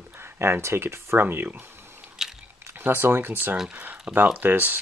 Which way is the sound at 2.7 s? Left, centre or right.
Right.